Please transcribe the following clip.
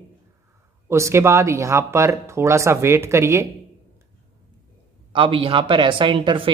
उसके बाद यहाँ पर थोड़ा सा वेट करिए। अब यहाँ पर ऐसा इंटरफेस।